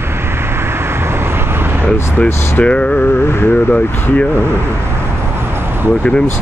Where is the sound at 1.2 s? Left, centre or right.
Right.